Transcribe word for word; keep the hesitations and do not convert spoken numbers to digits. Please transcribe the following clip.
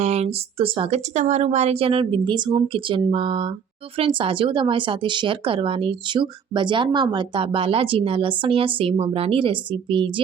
Friends, તો સ્વાગત છે તમારું મારી ચેનલ બિંદીઝ હોમ કિચનમાં. તો ફ્રેન્ડ્સ, આજે હું તમારી સાથે શેર કરવાની છું બજારમાં મળતા બાલાજીના લસણિયા સેવ મમરાની રેસીપી, જે.